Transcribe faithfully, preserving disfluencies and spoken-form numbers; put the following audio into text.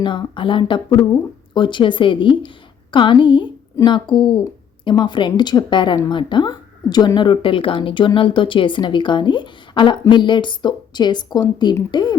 అలాంటప్పుడు వచ్చేసేది. కానీ నాకు మా ఫ్రెండ్ చెప్పారనమాట, జొన్న రొట్టెలు కానీ జొన్నలతో చేసినవి కానీ అలా మిల్లెట్స్తో చేసుకొని తింటే.